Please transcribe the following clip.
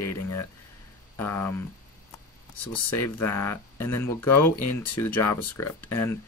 It. So we'll save that, and then we'll go into the JavaScript. And